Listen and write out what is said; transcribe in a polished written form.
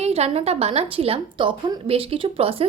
এই রান্নাটা বানাচ্ছিলাম তখন বেশ কিছু প্রসেস।